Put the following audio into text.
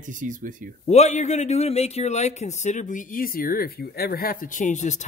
Anti-seize with you. What you're going to do to make your life considerably easier if you ever have to change this